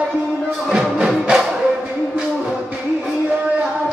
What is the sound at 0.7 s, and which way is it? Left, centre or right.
Music, centre.